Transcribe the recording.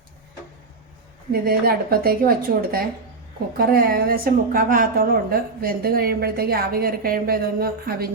ഇത് അടുപ്പത്തേക്ക് വെച്ചു കൊടുത്തേ. കുക്കർ ഏകദേശം മുക്കാൽ ഭാഗത്തോളം ഉണ്ട്. വെന്ത് കഴിയുമ്പോഴത്തേക്ക് ആവി കയറി കഴിയുമ്പോൾ ഇതൊന്ന് അവിഞ്ഞ്.